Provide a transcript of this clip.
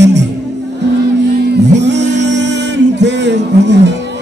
One call.